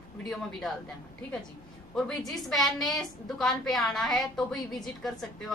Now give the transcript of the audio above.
Video में भी डाल देना, ठीक है जी। और भाई जिस बहन ने दुकान पे आना है तो भाई विजिट कर सकते हो।